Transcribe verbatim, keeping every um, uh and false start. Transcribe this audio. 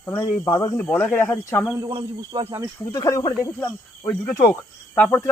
তার মানে এই বারবার কিন্তু বলাকে দেখা দিচ্ছে, আমরা কিন্তু কোনো কিছু বুঝতে পারছি না। আমি শুরুতে খালি ওখানে দেখেছিলাম ওই দুটো চোখ, তারপর থেকে।